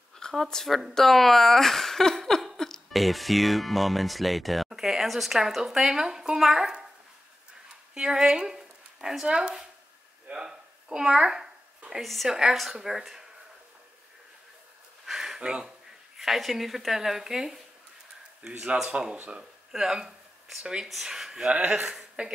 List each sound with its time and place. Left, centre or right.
0.2 s speech: centre
7.9 s speech: centre
10.2 s a sound: centre
12.0 s a woman's voice: centre
15.0 s a sound: centre
16.2 s a woman's voice: centre
18.6 s speech: centre
19.1 s speech: right
19.7 s speech: centre
21.5 s speech: right